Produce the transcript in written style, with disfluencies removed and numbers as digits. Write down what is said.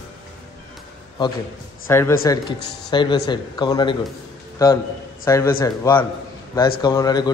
Okay, side by side kicks, side by side, come on, ready, good. Turn, side by side, one, nice, come on, ready, good.